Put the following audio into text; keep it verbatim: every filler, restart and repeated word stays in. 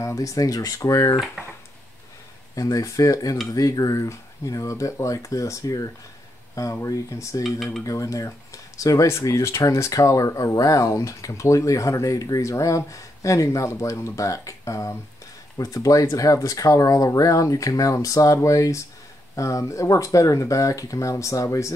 Uh, these things are square and they fit into the V-groove, you know, a bit like this here, uh, where you can see they would go in there. So basically you just turn this collar around completely one hundred eighty degrees around, and you can mount the blade on the back. Um, with the blades that have this collar all around, you can mount them sideways. Um, it works better in the back. You can mount them sideways.